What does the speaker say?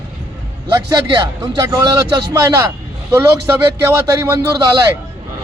लक्षात घ्या, तुमच्या डोळ्याला चष्मा आहे ना, तो लोकसभेत केव्हा तरी मंजूर झालाय.